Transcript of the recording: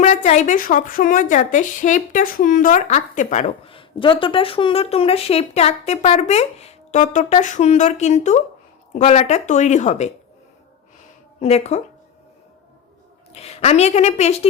তোমরা চাইবে সব সময় যাতে শেপটা সুন্দর আঁকতে পারো। যতটা সুন্দর তোমরা শেপটা আঁকতে পারবে ততটা সুন্দর কিন্তু গলাটা তৈরি হবে। দেখো আমি এখানে পেস্টিং।